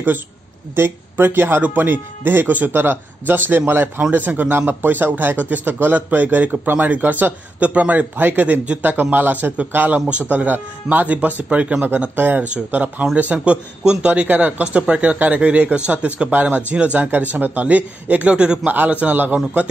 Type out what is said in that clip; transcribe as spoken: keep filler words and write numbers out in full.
प्रक्रियाहरू पनि देखेको छु, तर जसले मलाई फाउन्डेसनको नाममा पैसा उठाएको त्यस्तो गलत प्रयोग गरेको प्रमाणित गर्छ, त्यो प्रमाणित भएकै दिन जुत्ताको माला सहितको कालो मोसो दलेर माझी बस्ती परिक्रमा गर्न तयार छु। तर फाउन्डेसनको कुन तरिका र कस्तो प्रक्रिया कार्य गरिरहेको छ त्यसको बारेमा झिनो जानकारी समेत नलिई एकलौटी रूपमा आलोचना लगाउनु कति।